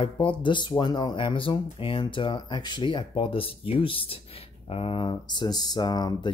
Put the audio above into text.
I bought this one on Amazon, and actually I bought this used since the